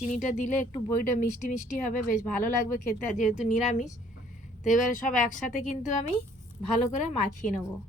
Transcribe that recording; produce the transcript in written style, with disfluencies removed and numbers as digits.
চিনিটা দিলে একটু বড়িটা মিষ্টি মিষ্টি হবে, বেশ ভালো লাগবে খেতে, আর যেহেতু নিরামিষ। তো এবারে সব একসাথে কিন্তু আমি ভালো করে মাখিয়ে নেব।